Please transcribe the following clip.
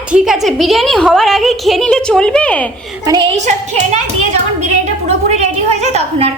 ঠিক আছে, বিরিয়ানি হওয়ার আগে খেয়ে নিলে চলবে, মানে এইসব খেয়ে নেয়, দিয়ে যখন বিরিয়ানিটা পুরোপুরি রেডি হয়ে যায় তখন আর।